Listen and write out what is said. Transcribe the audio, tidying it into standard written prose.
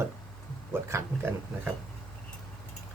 กวดขันกันนะครับ